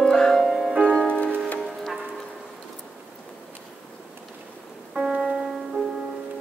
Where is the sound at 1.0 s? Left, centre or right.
Left.